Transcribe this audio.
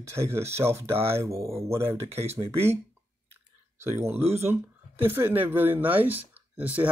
Take a shelf dive or whatever the case may be, so you won't lose them. They fit in there really nice. And see